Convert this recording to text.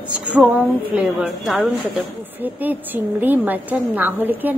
Strong flavour, দারুণ খেতে। বুফেতে চিংড়ি মাটন না হলে কি আর